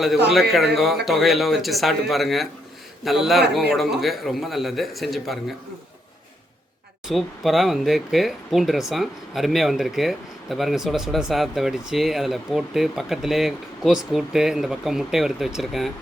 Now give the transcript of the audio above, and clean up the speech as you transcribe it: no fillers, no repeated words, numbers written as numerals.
அது உருளைக்கிழங்கோ தொகையிலோ வச்சு சாப்பிட்டு பாருங்கள், நல்லா இருக்கும் உடம்புக்கு ரொம்ப நல்லது. செஞ்சு பாருங்கள். சூப்பராக வந்திருக்கு பூண்டு ரசம், அருமையாக வந்திருக்கு. இந்த பாருங்கள், சுட சுட சாதத்தை வடித்து அதில் போட்டு பக்கத்துலேயே கோஸ் கூட்டு, இந்த பக்கம் முட்டை வறுத்து வச்சுருக்கேன்.